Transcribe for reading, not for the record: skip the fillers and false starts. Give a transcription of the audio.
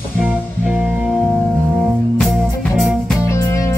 (no speech)